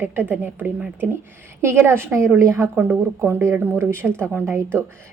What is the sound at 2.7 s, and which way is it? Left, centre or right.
A woman's voice, right.